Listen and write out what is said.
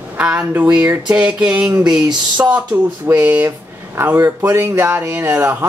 And we're taking the sawtooth wave and we're putting that in at